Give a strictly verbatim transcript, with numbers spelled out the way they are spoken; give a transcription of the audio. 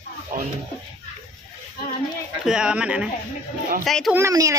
เพื่อว่ามันอะนะ ใส่ถุงน้ำนี่แหละ.